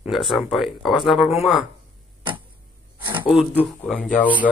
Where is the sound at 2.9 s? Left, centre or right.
Centre.